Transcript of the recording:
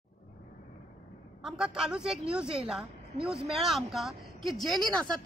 आमकां कालूच एक न्यूज येयला, न्यूज मेळ्ळा आमकां की जेलीन आसा.